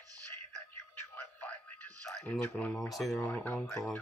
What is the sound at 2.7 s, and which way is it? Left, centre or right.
Speech, centre.